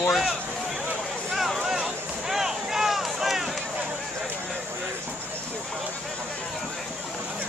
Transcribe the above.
Boards.